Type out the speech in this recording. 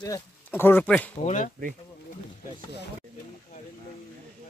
24.